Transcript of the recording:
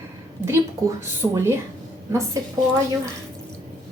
Дрібку солі насипаю.